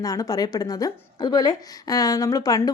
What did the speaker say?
എന്നാണ് പറയപ്പെടുന്നത്. അതുപോലെ നമ്മൾ പണ്ട്.